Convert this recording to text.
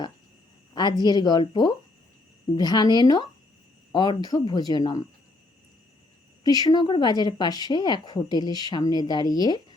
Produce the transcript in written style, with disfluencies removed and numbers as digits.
আজকের গল্প ঘ্রাণেন অর্ধভোজনম। কৃষ্ণনগর বাজারের পাশে এক হোটেলের সামনে দাঁড়িয়ে।